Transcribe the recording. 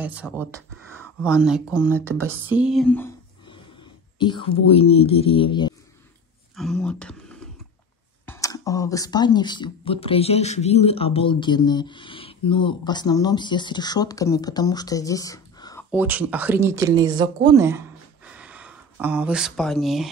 От ванной комнаты бассейн и хвойные деревья. Вот. В Испании вот проезжаешь, виллы обалденные, но в основном все с решетками, потому что здесь очень охренительные законы в Испании.